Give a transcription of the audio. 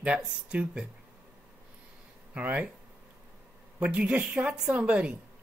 That's stupid. All right? But you just shot somebody.